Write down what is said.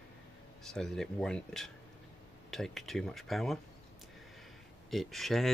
so that it won't take too much power. It shares